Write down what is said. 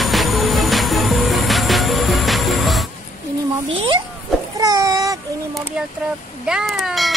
Ini mobil truk, ini mobil truk dan.